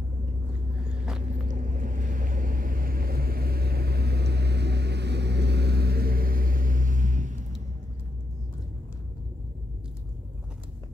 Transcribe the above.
(no speech)